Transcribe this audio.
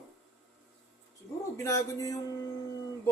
Siguro binago nyo yung